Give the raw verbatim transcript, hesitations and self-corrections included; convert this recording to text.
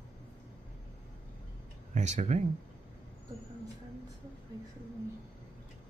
Aí você vem. Tô cansada de sofrer sozinha.